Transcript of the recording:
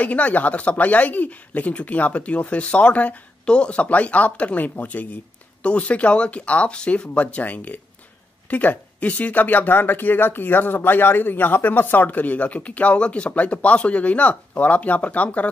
आएगी ना, यहाँ तक सप्लाई आएगी, लेकिन चूंकि यहाँ पे तीनों फेज शॉर्ट हैं तो सप्लाई आप तक नहीं पहुंचेगी। तो उससे क्या होगा कि आप सेफ बच जाएंगे, ठीक है। इस चीज़ का भी आप ध्यान रखिएगा कि इधर से सप्लाई आ रही है तो यहाँ पे मत शॉर्ट करिएगा, क्योंकि क्या होगा कि सप्लाई तो पास हो जाएगी ना, और आप यहाँ पर काम कर रहे।